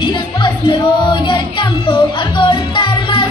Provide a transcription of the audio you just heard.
Y después me voy al campo a cortar.